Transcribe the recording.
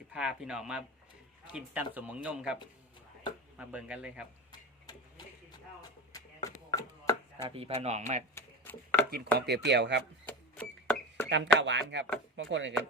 พาพี่น้องมา กินตำสมมงยมครับ มาเบิ่งกันเลยครับ พาพี่พาน้องมา กินของเปรี้ยวๆครับ ตำตาหวานครับบางคนก็